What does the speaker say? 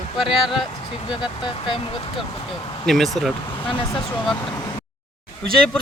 ಪರಿಹಾರ ಸಿಗ್ಬೇಕಂತ ಕೈ ಮುಗಿದು ಕೇಳ್ಕೊತೇವೆ. ನಿಮ್ಮ ಹೆಸರು? ನನ್ನ ಹೆಸರು ಶೋಭಾ. ವಿಜಯಪುರ.